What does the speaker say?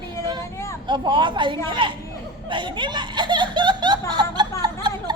ดีเลยนะเนี่ย เออพอใส่อย่างนี้แหละใส่อย่างนี้แหละ ปลามาปลาได้ลง